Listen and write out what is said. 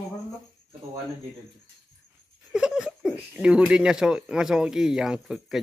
Ketuana jadi. Di budi maso' kèya, bâkal.